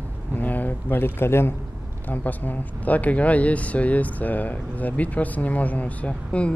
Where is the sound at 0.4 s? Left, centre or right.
Left.